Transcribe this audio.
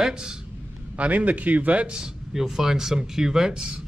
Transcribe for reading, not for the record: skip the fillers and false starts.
And in the cuvettes, you'll find some cuvettes.